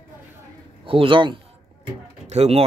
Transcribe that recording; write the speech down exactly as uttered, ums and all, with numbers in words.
Khô giòn, thơm ngon.